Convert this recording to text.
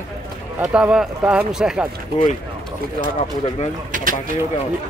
Ela tava no cercado. Foi. Você tava com a porta grande, a partir de outra.